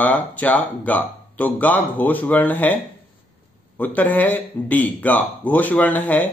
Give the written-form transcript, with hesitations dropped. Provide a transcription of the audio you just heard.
चा, गा। तो गा घोष वर्ण है। उत्तर है डी, गा घोष वर्ण है।